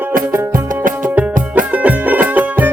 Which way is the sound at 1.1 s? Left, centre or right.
Right.